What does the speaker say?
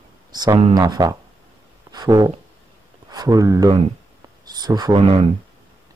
صنف، فل، سفن.